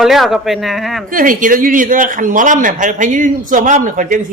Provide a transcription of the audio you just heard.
แล้วก็ไปหน้าฮ้าน คือให้เกียรติอยู่นี่ แต่ว่าคันหมอลำเนี่ย ไผอยู่ส่วนหมอลำเนี่ย ข่อยจังสิ